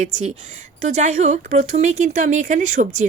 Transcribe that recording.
তো যাই হোক, প্রথমেই কিন্তু আমি এখানে সবজি।